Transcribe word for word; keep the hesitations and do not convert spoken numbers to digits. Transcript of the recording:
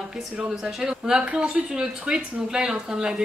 A pris ce genre de sachet. On a pris ensuite une truite, donc là il est en train de la